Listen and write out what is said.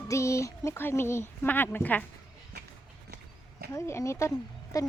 ดีไม่ค่อยมีมากนะคะ เฮ้ย อันนี้ต้น